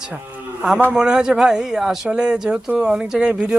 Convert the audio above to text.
আচ্ছা, আমার মনে হয় যে ভাই আসলে যেহেতু অনেক জায়গায় ভিডিও।